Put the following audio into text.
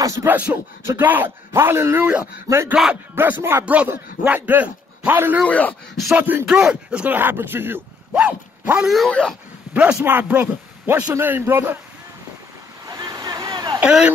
Special to God. Hallelujah. May God bless my brother right there. Hallelujah. Something good is going to happen to you. Woo! Hallelujah. Bless my brother. What's your name, brother? Amen.